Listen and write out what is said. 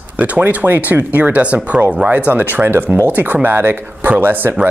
The 2022 Iridescent Pearl rides on the trend of multichromatic pearlescent